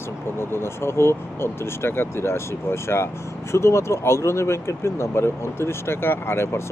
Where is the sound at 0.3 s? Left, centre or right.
Left.